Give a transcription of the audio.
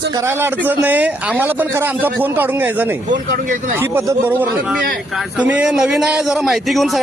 करायला अडचण नाही आम्हाला, पण खरं आमचा फोन काढून घ्यायचा नाही. फोन काढून घ्यायचं नाही. ही पद्धत बरोबर नाही. तुम्ही नवीन आहे, जरा माहिती घेऊन.